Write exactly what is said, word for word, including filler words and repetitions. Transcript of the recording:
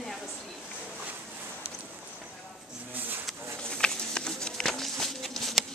Have a seat.